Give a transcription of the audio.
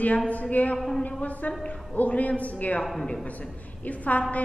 Ham sizga yoqimli bo'lsin, o'g'li ham sizga yoqimli bo'lsin. И farqi.